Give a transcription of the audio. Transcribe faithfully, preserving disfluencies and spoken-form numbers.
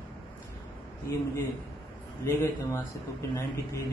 ये मुझे ले गए थे वहाँ से। तो फिर नाइन्टी थ्री।